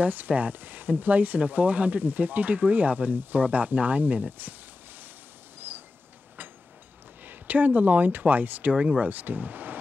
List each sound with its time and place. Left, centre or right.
0.0 s speech: right
7.2 s speech: right
8.7 s speech: right
9.1 s speech: right